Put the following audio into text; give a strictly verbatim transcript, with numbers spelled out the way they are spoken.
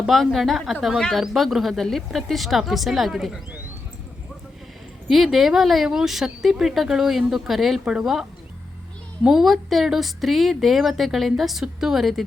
ಸಭಾಂಗಣ ಅಥವಾ ಗರ್ಭಗೃಹದಲ್ಲಿ ಪ್ರತಿಷ್ಠಾಪಿಸಲಾಗಿದೆ. ಈ ದೇವಾಲಯವು ಶಕ್ತಿಪೀಠಗಳು ಎಂದು ಕರೆಯಲ್ಪಡುವ ಮೂವತ್ತೆರಡು ಸ್ತ್ರೀ ದೇವತೆಗಳಿಂದ ಸುತ್ತುವರೆದಿದೆ.